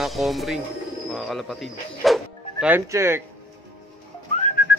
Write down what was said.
Komring, mga kalapatids. Time check.